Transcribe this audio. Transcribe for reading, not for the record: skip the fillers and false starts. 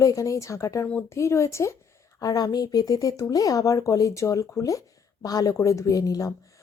এখানে এই ঝাঁকাটার মধ্যেই রয়েছে। আর আমি পেতেতে তুলে আবার কলের জল খুলে ভালো করে ধুয়ে নিলাম।